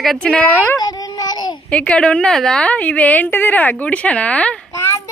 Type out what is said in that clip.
వచ్చినావు? ఇక్కడ ఉన్నదా? ఇదేంటిదిరా, గుడిసెనా?